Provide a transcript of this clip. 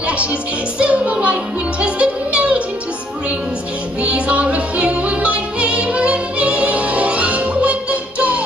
Lashes, silver white winters that melt into springs. These are a few of my favorite things. When the